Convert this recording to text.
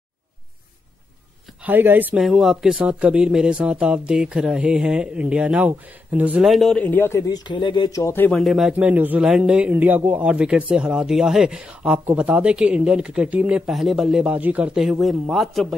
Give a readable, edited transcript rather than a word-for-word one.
Hi guys, मैं हूं आपके साथ कबीर, मेरे साथ आप देख रहे हैं India now. New Zealand और इंडिया के बीच खेले गए चौथे one day match में न्यूजीलैंड ने इंडिया को 8 विकेट से हरा दिया है। आपको बता दें कि Indian cricket team ने पहले बल्लेबाजी करते हुए मात्र